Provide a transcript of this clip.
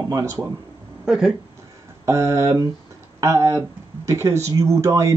-1. Okay. Because you will die in